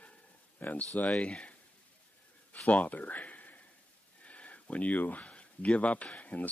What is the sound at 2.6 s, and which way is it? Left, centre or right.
Speech, left.